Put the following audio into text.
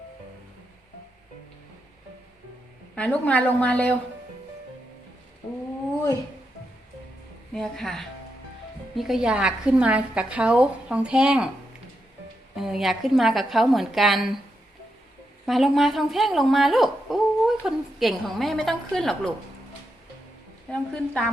มาลูกมาลงมาเร็ว อุ้ย เนี่ยค่ะ นี่ก็อยากขึ้นมากับเขาทองแท่ง อยากขึ้นมากับเขาเหมือนกัน มาลงมาทองแท่งลงมาลูกอุ้ยคนเก่งของแม่ไม่ต้องขึ้นหรอกลูก ไม่ต้องขึ้นตาม